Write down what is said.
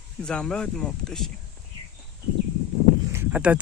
जांभळात मोप तशी. आता.